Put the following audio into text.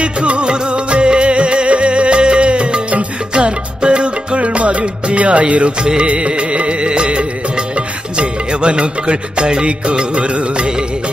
கூறுவேன், கர்த்தருக்குள் மகிழ்ச்சியாயிருப்பே, தேவனுக்குள் களி கூறுவே.